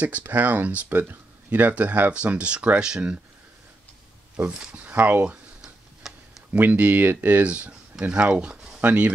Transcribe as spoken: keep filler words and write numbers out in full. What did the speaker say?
Six pounds, but you'd have to have some discretion of how windy it is and how uneven.